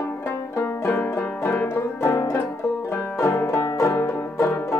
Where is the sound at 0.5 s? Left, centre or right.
Left.